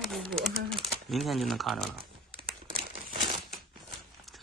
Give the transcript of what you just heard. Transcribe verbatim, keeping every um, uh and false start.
明天就能看着了。